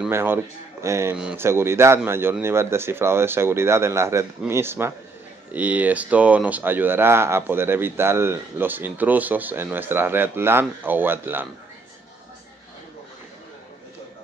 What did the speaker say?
Mejor seguridad, mayor nivel de cifrado de seguridad en la red misma, y esto nos ayudará a poder evitar los intrusos en nuestra red LAN o WLAN.